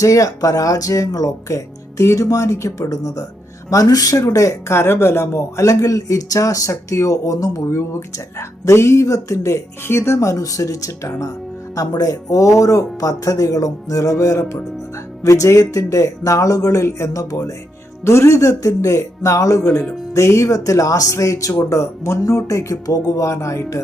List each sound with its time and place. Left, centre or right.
0.0 s speech: left